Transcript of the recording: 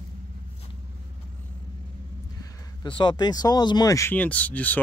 Pessoal, tem só umas manchinhas de